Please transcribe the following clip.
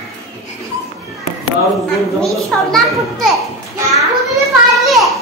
നീ ഷൊർണ പുട്ട്.